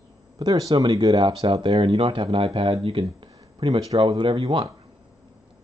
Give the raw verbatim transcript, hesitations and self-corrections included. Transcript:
But there are so many good apps out there, and you don't have to have an iPad. You can pretty much draw with whatever you want.